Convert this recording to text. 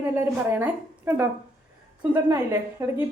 എല്ലാവരും പറയണേ. കണ്ടോ, സുന്ദരനായില്ലേ? ഇടയ്ക്ക്.